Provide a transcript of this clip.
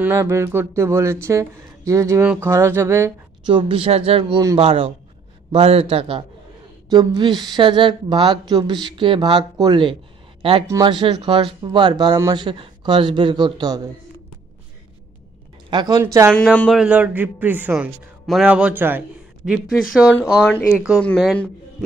বের করতে বলেছে, যেটা জীবন খরচ হবে 24,000 গুণ 12, 12,000 টাকা। 24,000 ভাগ 24কে ভাগ করলে এক মাসের খরচ পাবো, আর 12 মাসের খরচ বের করতে হবে। এখন 4 নম্বর হলো ডিপ্রিসিয়েশন, মানে অবচয়। Depreciation on equipment.